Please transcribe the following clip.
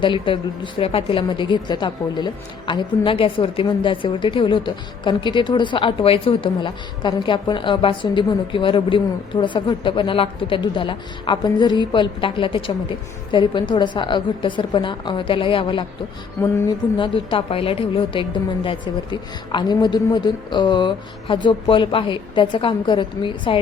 Litre दूध दुसऱ्या पातेल्यामध्ये घेतलं तापवलेलं आणि पुन्हा गॅसवरती मंद आचेवरती ठेवलं होतं, कारण की ते थोडंसं आटवायचं होतं मला. कारण की आपण बासुंदी म्हणू किंवा रबडी म्हणू, थोडासा घट्टपणा लागतो त्या दुधाला. आपण जरीही पल्प टाकला त्याच्यामध्ये तरी पण थोडासा घट्टसरपणा त्याला यावा लागतो. म्हणून मी पुन्हा दूध तापायला ठेवलं होतं एकदम मंद आचेवरती आणि मधून मधून हा जो पल्प आहे त्याचं काम करत मी साईड.